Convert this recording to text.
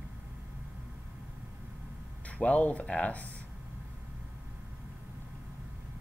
12s.